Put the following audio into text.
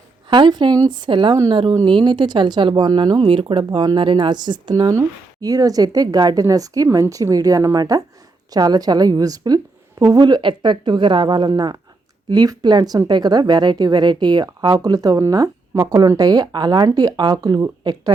Hi friends, ఎలా ఉన్నారు? నేనైతే చాలా చాలా బాగున్నాను. మీరు కూడా బాగున్నారని ఆశిస్తున్నాను. ఈరోజైతే గార్డెనర్స్కి మంచి వీడియో అన్నమాట. చాలా చాలా యూస్ఫుల్. పువ్వులు అట్రాక్టివ్గా రావాలన్నా లీఫ్ ప్లాంట్స్ ఉంటాయి కదా, వెరైటీ వెరైటీ ఆకులతో ఉన్న మొక్కలు ఉంటాయి. అలాంటి ఆకులు.